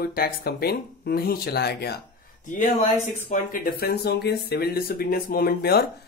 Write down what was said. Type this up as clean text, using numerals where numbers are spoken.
Tax campaign नहीं चलाया गया। तो ये हमारे 6 पॉइंट के डिफरेंस होंगे civil disobedience movement में और।